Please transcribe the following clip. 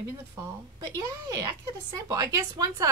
Maybe in the fall. But yay, I get a sample. I guess once